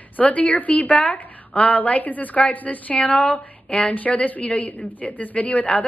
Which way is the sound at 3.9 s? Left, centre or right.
Left.